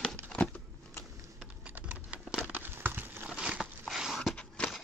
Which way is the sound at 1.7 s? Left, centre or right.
Right.